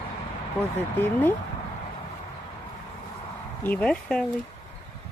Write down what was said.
Позитивний і веселий.